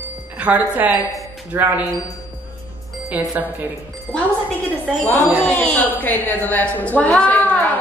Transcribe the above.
Heart attack, drowning, and suffocating. Why was I thinking the same thing? Why was I thinking suffocating as the last one too? Wow.